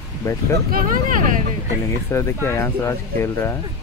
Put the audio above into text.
बैठकर खेलेंगे। इस तरह देखिए अयांश राज खेल रहा है।